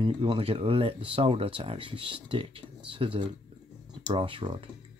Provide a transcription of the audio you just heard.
You want to let the solder to actually stick to the brass rod.